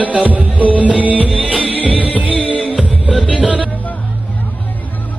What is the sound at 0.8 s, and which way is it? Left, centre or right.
Music, right.